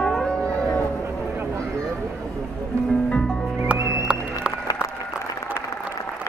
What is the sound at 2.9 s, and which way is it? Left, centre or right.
Music, centre.